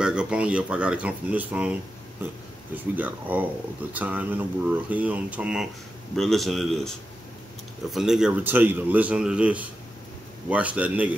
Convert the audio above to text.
Back up on you if I gotta come from this phone. Because we got all the time in the world. You know what I'm talking about? Bro, listen to this. If a nigga ever tell you to listen to this, watch that nigga.